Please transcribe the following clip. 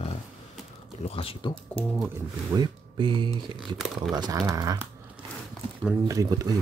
Lokasi toko, NPWP kayak gitu kalau nggak salah. Cuman ribet. Oh.